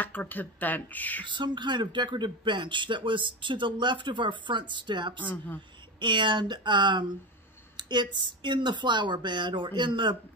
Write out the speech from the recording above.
Decorative bench. Some kind of decorative bench that was to the left of our front steps. And it's in the flower bed or in the